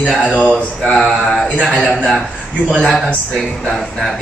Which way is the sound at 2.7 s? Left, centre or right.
Centre.